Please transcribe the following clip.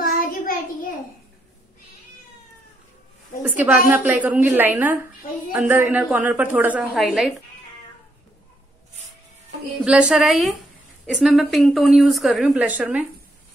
इसके बाद मैं अप्लाई करूंगी लाइनर, अंदर इनर कॉर्नर पर थोड़ा सा हाईलाइट। ब्लशर है ये, इसमें मैं pink tone use कर रही हूँ ब्लशर में।